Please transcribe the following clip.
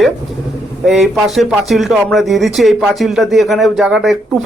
এই পাশে পাঁচিলটা আমরা দিয়ে দিচ্ছি। এই পাঁচিলটা দিয়ে এখানে জায়গাটা একটু।